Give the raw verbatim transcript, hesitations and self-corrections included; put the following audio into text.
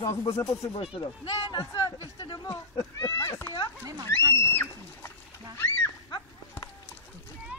Nás vůbec nepotřebuješ teda. Ne, na co, běžte domů. Maxi, jo? Nemám, tady je, prosím. Na. Hop.